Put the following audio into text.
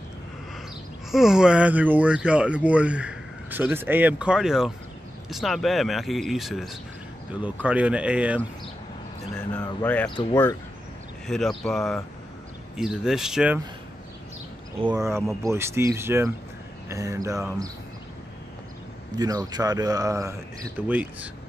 Oh, I have to go work out in the morning. So this AM cardio, it's not bad, man. I can get used to this. Do a little cardio in the AM, and then right after work, hit up either this gym or my boy Steve's gym, and try to hit the weights.